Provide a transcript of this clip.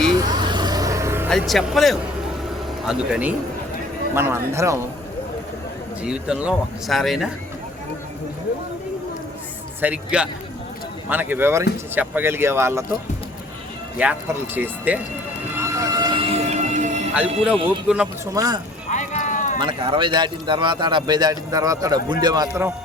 అది చెప్పలేము. అందుకని మనం అందరం జీవితంలో ఒక్కసారైనా సరిగ్గా మనకి వివరించి చెప్పగలిగే వాళ్ళతో యాత్రలు చేస్తే, అది కూడా ఓపిక ఉన్నప్పుడు సుమా. మనకు 60 దాటిన తర్వాత, 70 దాటిన తర్వాత డబ్బుంటే మాత్రం.